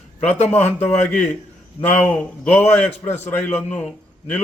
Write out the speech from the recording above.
ಪ್ರಥಮ ಹಂತವಾಗಿ ನಾವು ಗೋವಾ ಎಕ್ಸ್ಪ್ರೆಸ್ ರೈಲನ್ನು.